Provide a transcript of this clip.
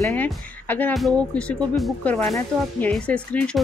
हैं। अगर आप लोगों को किसी को भी बुक करवाना है तो आप यहीं से स्क्रीनशॉट।